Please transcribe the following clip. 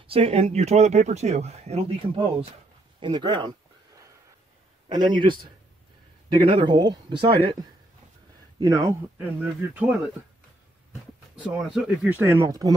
And your toilet paper too. It'll decompose in the ground. And then you just dig another hole beside it, and move your toilet. So on and so if you're staying multiple